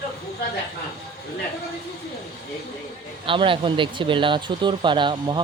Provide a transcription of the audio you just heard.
আমরা এখন দেখছি বেলডাঙ্গা ছুতুরপাড়া মহা।